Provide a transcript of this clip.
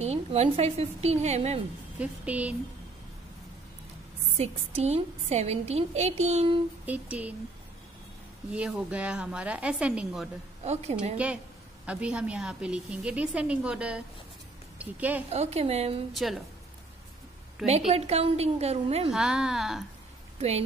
1 5 15 है मैम। 15, 16, 17, 18। 18। ये हो गया हमारा ascending order. Okay ma'am. ठीक है, अभी हम यहाँ पे लिखेंगे डिसेंडिंग ऑर्डर। ठीक है। Okay ma'am. चलो। बैकवर्ड काउंटिंग करूँ मैम? हाँ।